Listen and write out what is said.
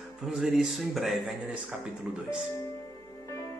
Vamos ver isso em breve, ainda nesse capítulo 2.